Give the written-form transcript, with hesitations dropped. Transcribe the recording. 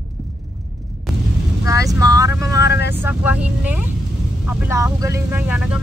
Guys මාරම මාර වැස්සක් වහින්නේ. අපි ලාහුගලේ ඉඳන් යන ගමන්.